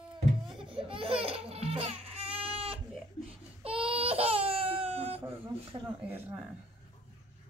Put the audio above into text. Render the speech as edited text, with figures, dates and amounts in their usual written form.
قربون کرم ایران.